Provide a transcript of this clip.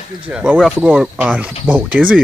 But we have to go all about, you see.